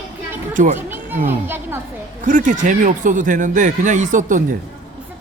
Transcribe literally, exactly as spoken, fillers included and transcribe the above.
근데 그렇게 좋아. 응. 재밌는 이야기는 없어요. 그렇게 재미없어도 되는데 그냥 있었던 일.